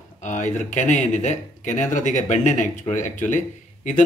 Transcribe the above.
ಇದ್ರ ಕೆನೆ ಏನಿದೆ, ಕೆನೆ ಅಂದರೆ ಅದೀಗ ಬೆಣ್ಣೆನೇ ಆ್ಯಕ್ಚುಲಿ. ಇದನ್ನು.